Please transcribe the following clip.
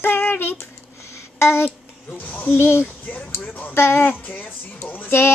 Birdie, ugly bird.